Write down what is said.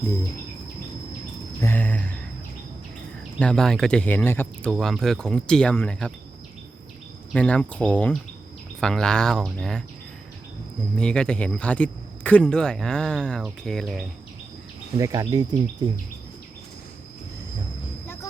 ดี หน้าบ้านก็จะเห็นนะครับ ตัวอำเภอโขงเจียมนะครับ แม่น้ำโขง ฝั่งลาวนะ มุมนี้ก็จะเห็นพระอาทิตย์ขึ้นด้วยโอเคเลย บรรยากาศดีจริง ๆ แล้วก็